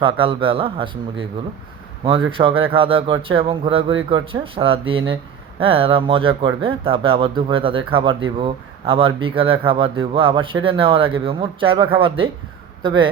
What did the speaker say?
সকালবেলা হাঁস মুরগিগুলো মনোযোগ সহকারে খাওয়া দাওয়া করছে এবং ঘোরাঘুরি করছে সারাদিনে। হ্যাঁ, এরা মজা করবে। তারপরে আবার দুপুরে তাদের খাবার দিব, আবার বিকালে খাবার দিব, আবার সেরে নেওয়ার আগে মোট চারবার খাবার দিই। তবে।